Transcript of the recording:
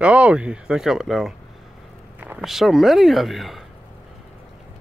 Oh, you think I'm... No. There's so many of you.